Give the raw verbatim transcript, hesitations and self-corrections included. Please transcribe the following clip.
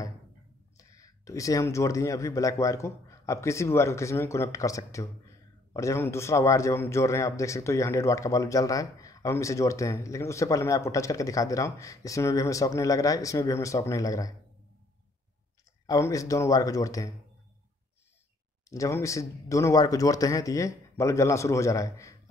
है। तो इसे हम जोड़ दिए अभी ब्लैक वायर को। आप किसी भी वायर को किसी में कनेक्ट कर सकते हो। और जब हम दूसरा वायर जब हम जोड़ रहे हैं, आप देख सकते हो ये हंड्रेड वाट का बल्ब जल रहा है। अब हम इसे जोड़ते हैं, लेकिन उससे पहले मैं आपको टच करके दिखा दे रहा हूँ। इसमें भी हमें शॉक नहीं लग रहा है, इसमें भी हमें शॉक नहीं लग रहा है। अब हम इस दोनों वायर को जोड़ते हैं। जब हम इस दोनों वायर को जोड़ते हैं तो ये बल्ब जलना शुरू हो जा रहा है।